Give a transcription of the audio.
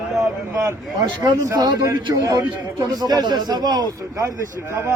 Abim var. Başkanım saat 12 oldu, 12 dükkanı kapatalım. İsterse sabah olsun kardeşim, sabah.